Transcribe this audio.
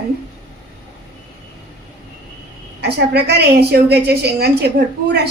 अशा प्रकारे या शेवग्याच्या शेंगांचे भरपूर.